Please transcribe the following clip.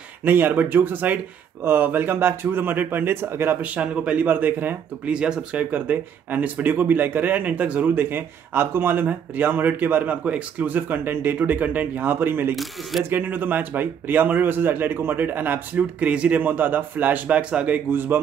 नहीं यार, but jokes aside, welcome back to the Madrid Pandits. अगर आप इस चैनल को पहली बार देख रहे हैं तो प्लीज़ यार सब्सक्राइब कर दें एंड इस वीडियो को भी लाइक करें एंड एंड तक जरूर देखें। आपको मालूम है रियल मैड्रिड के बारे में आपको exclusive content, day to day content यहाँ पर ही मिलेगी। Let's get into the match भाई। Real Madrid versus Atletico Madrid, an absolute crazy remontada, flashbacks आ गए, गूज़बम्प्स।